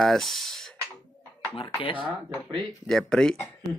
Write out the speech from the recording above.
Marquez, Jepri. Jepri.